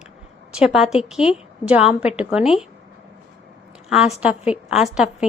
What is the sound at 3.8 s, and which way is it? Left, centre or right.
A woman's voice, centre.